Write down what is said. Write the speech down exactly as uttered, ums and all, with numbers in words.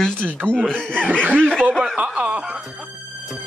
Richtig gut. Riech mal mal. Ah, ah.